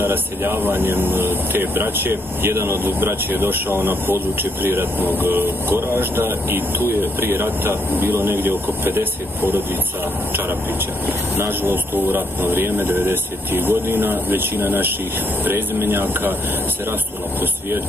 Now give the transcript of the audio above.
Raseljavanjem te braće, jedan od braće je došao na područje prijeratnog Goražda i tu je prije rata bilo negdje oko 50 porodica Čarapića. Nažalost, u ovo ratno vrijeme, 90. godina, većina naših prezimenjaka se rasula po svijetu.